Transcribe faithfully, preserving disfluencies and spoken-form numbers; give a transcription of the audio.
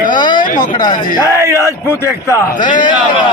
જય મોખડાજી. જય રાજપૂત એકતા. જય.